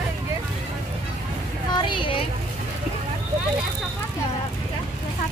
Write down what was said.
Sorry ya. Ada es coklat ya?